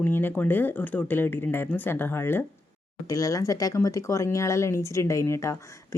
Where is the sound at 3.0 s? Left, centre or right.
Left.